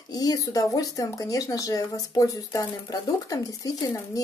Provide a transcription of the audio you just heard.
И с удовольствием, конечно же, воспользуюсь данным продуктом. Действительно, мне